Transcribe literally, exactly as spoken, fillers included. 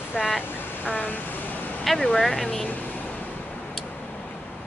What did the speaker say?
Fat um, everywhere. I mean,